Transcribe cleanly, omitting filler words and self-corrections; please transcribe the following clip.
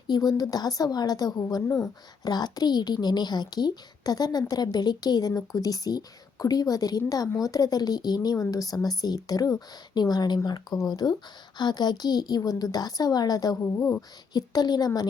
ಈ ಒಂದು ದಾಸವಾಳದ ಹೂವನ್ನು ರಾತ್ರಿ ಇಡೀ ನೆನೆ ಹಾಕಿ ತದನಂತರ ಬೆಳಿಗ್ಗೆ ಇದನ್ನು ಕುದಿಸಿ ಕುಡಿಯುವುದರಿಂದ ಮೂತ್ರದಲ್ಲಿ ಏನೇ ಒಂದು ಸಮಸ್ಯೆ ಇದ್ದರೂ ನಿವಾರಣೆ ಮಾಡ್ಕೋಬೋದು. ಹಾಗಾಗಿ ಈ ಒಂದು ದಾಸವಾಳದ ಹೂವು ಹಿತ್ತಲಿನ ಮನೆ.